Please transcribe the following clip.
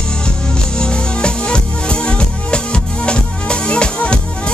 (no speech)